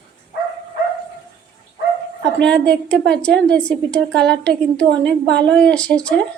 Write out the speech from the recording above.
আপনারা দেখতে পাচ্ছেন রেসিপিটার কালারটা কিন্তু অনেক ভালোই এসেছে।